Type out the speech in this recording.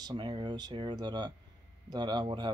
Some areas here that I would have.